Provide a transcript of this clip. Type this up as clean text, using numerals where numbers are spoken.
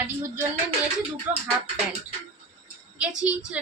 ডিহুর জন্য নিয়েছি দুটো হাফ প্যান্ট। গেছি।